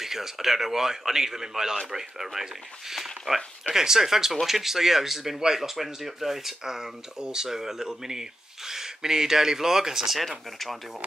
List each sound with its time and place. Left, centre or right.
0.0 s speech: centre